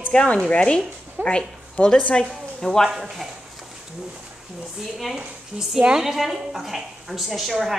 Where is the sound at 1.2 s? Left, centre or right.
Right.